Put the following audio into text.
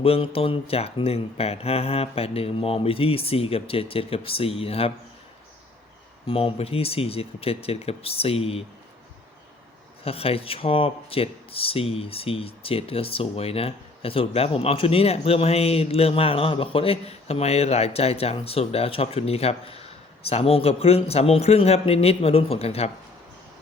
เบื้องต้นจาก 185581 มองไปที่ 4 กับ 7 7 กับ 4 นะครับ มองไปที่ 4 7 กับ 7 7 กับ 4 ถ้าใครชอบ 7 4 4 7 ก็สวยนะ แต่สรุปแล้วผมเอาชุดนี้เนี่ยเพื่อไม่ให้เรื่องมากเนาะบางคนเอ๊ะทำไมหลายใจจังสรุปแล้วชอบชุดนี้ครับ3 โมงเกือบครึ่ง3 โมงครึ่งครับนิดๆมาลุ้นผลกันครับ